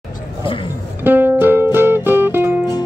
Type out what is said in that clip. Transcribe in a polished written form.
(no speech)